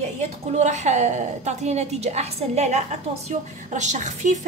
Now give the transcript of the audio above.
يا تقولوا راح تعطيني نتيجة أحسن، لا لا، attention، رشه خفيفة.